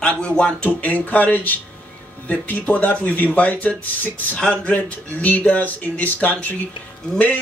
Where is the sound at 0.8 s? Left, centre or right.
Left.